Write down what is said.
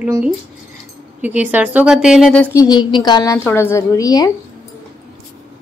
लूँगी, क्योंकि सरसों का तेल है तो इसकी हीक निकालना थोड़ा ज़रूरी है।